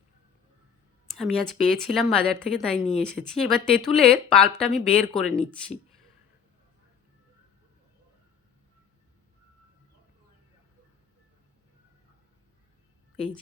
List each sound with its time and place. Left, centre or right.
1.1 s speech: centre
2.7 s speech: centre
3.0 s speech: centre